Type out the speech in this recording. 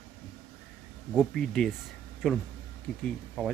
Gopi dress. চলুন কী কী পাওয়া।